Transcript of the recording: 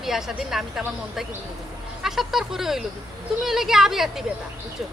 বিয়া শাদির নাম ইতা আমার মন থাকি ভুলি গেছি। আর সবতার পরে অইলো কি, তুমি অইলে গি আবিয়াতি বেটা, বুঝছো?